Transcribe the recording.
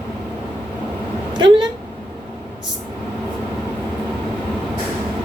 Come lang.